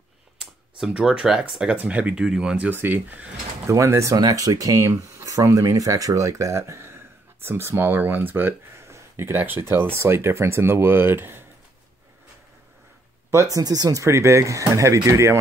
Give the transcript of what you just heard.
Some drawer tracks. I got some heavy duty ones. You'll see this one actually came from the manufacturer like that. Some smaller ones, but you could actually tell the slight difference in the wood. But since this one's pretty big and heavy duty, I